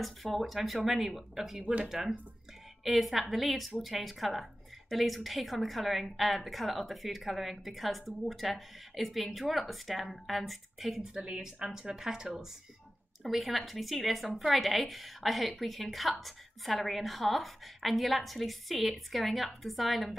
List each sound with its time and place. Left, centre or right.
0.0 s a woman's voice: centre
1.6 s speech: right
1.9 s a woman's voice: centre
11.0 s a woman's voice: centre